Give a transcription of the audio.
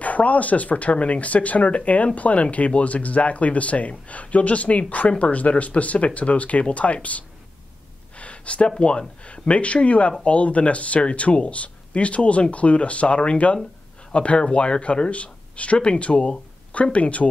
Process for terminating 600 and plenum cable is exactly the same. You'll just need crimpers that are specific to those cable types. Step 1. Make sure you have all of the necessary tools. These tools include a soldering gun, a pair of wire cutters, stripping tool, crimping tool,